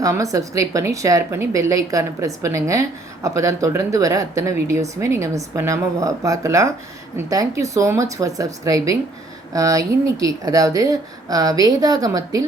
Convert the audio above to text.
மறக்காமல் சப்ஸ்கிரைப் பண்ணி, ஷேர் பண்ணி, பெல் ஐக்கானை ப்ரெஸ் பண்ணுங்கள். அப்போ தான் தொடர்ந்து வர அத்தனை வீடியோஸுமே நீங்கள் மிஸ் பண்ணாமல் பார்க்கலாம். Thank you so much for subscribing. இன்னைக்கு அதாவது வேதாகமத்தில்.